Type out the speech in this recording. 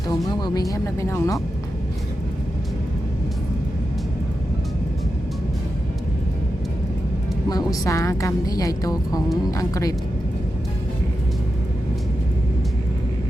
ตัวเมืองเบอร์มิงแฮมนะพี่น้องเนาะ เมืองอุตสาหกรรมที่ใหญ่โตของอังกฤษ